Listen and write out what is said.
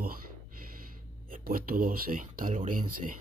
El puesto 12 está Lorense.